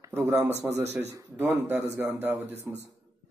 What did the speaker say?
پروگرامس منٛز ٲس اَسہِ دۄن درسگاہن دعوت دِژمٕژ۔